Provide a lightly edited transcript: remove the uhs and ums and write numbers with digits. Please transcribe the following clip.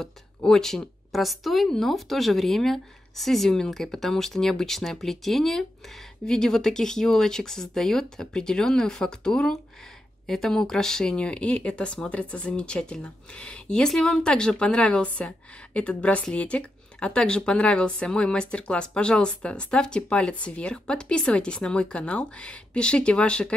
Очень простой, но в то же время с изюминкой, потому что необычное плетение в виде вот таких елочек создает определенную фактуру этому украшению, и это смотрится замечательно. Если вам также понравился этот браслетик, а также понравился мой мастер-класс, пожалуйста, ставьте палец вверх, подписывайтесь на мой канал, пишите ваши